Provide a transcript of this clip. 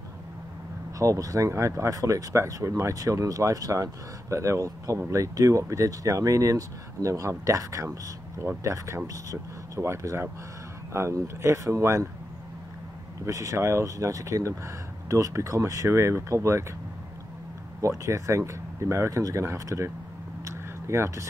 Horrible to think. I fully expect in my children's lifetime that they will probably do what we did to the Armenians, and they will have death camps. They will have death camps to wipe us out. And if and when the British Isles, the United Kingdom, does become a Sharia republic, what do you think the Americans are going to have to do? They're going to have to